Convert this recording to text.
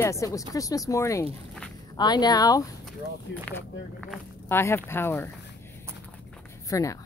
Yes, it was Christmas morning. I have power for now.